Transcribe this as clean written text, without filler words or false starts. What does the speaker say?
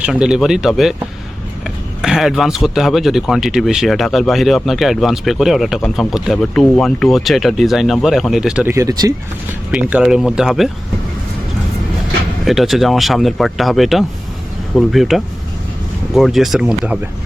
On delivery, তবে advance করতে হবে যদি কোয়ান্টিটি বেশি হয়। ঢাকার বাইরেও আপনাকে অ্যাডভান্স পে করে অর্ডারটা কনফার্ম করতে হবে। 212 হচ্ছে এটা ডিজাইন নাম্বার। এখন এই ড্রেসটা দেখিয়ে দিচ্ছি, পিঙ্ক কালারের মধ্যে হবে। এটা হচ্ছে জামার সামনের পার্টটা হবে, এটা ফুল ভিউটা গর্জিয়াসের মধ্যে হবে।